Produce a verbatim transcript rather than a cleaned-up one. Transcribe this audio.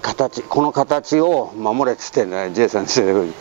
形、この形を守れっつってんだよ、ジェイさん。